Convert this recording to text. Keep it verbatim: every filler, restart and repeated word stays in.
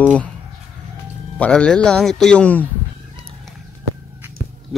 Parallel lang. Ito yung